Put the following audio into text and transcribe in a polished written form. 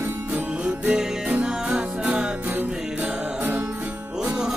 तू देना साथ मेरा। ओ।